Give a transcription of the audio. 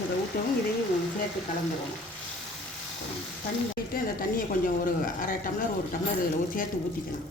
ஊற்றவும் இதையும் சேர்த்து கலந்துடணும். தண்ணி ஊற்றிட்டு அந்த தண்ணியை கொஞ்சம் ஒரு அரை டம்ளர் ஒரு டம்ளர் இதில் சேர்த்து ஊற்றிக்கணும்.